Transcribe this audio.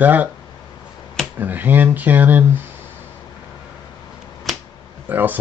That and a hand cannon. I also